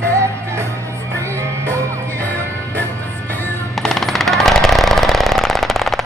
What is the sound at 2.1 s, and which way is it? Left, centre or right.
Music, centre.